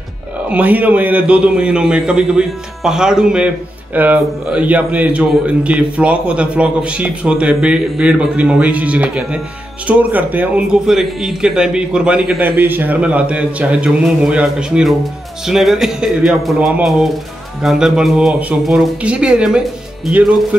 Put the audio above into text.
महीनों महीने, 2-2 महीनों में, कभी कभी पहाड़ों में ये अपने जो इनके फ्लॉक होता है, flock of sheeps होते हैं, भेड़ बकरी मवेशी जिन्हें कहते हैं, स्टोर करते हैं उनको। फिर एक ईद के टाइम पे, कुर्बानी के टाइम पे ये शहर में लाते हैं, चाहे जम्मू हो या कश्मीर हो, श्रीनगर एरिया, पुलवामा हो, गांदरबल हो, सोपोर हो, किसी भी एरिया में ये लोग फिर।